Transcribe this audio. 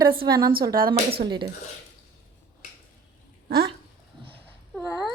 Dress வேணான்னு சொல்கிற, அதை மட்டும் சொல்லிடு. ஆ.